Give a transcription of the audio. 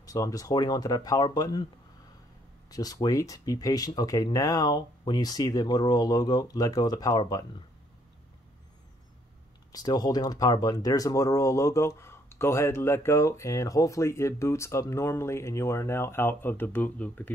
So I'm just holding on to that power button. Just wait, be patient. Okay, now when you see the Motorola logo, let go of the power button. Still holding on the power button. There's the Motorola logo. Go ahead and let go, and hopefully it boots up normally and you are now out of the boot loop. If you